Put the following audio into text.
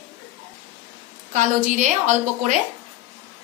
কালো জিরে অল্প করে।